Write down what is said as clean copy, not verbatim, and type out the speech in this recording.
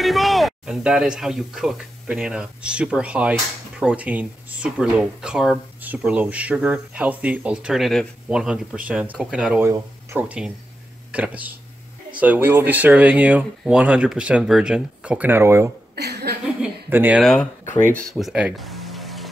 Anymore! And that is how you cook banana. Super high protein, super low carb, super low sugar, healthy alternative, 100% coconut oil, protein, crepes. So we will be serving you 100% virgin coconut oil, banana crepes with eggs.